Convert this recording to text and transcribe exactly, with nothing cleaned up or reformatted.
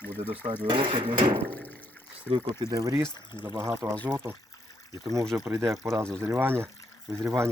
Буде достатньо опадів. Стрімко піде в ріст, забагато азоту, і тому вже прийде як пора дозрівання. Визрівання.